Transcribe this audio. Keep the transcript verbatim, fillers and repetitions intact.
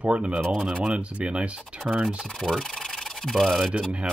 Support in the middle, and I wanted it to be a nice turned support, but I didn't have